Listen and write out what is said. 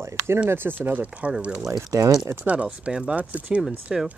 Life. The internet's just another part of real life, damn it. It's not all spam bots, it's humans too.